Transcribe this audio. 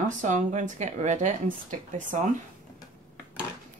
So I'm going to get ready and stick this on.